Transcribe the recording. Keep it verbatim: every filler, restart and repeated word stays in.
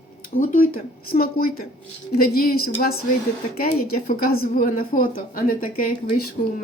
Готуйте, смакуйте. Надіюсь, у вас вийде таке, як я показувала на фото, а не таке, як вийшло у мене.